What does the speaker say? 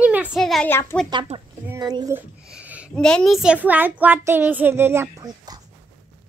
Me cerró la puerta porque no le... Denny se fue al cuarto y me cerró la puerta.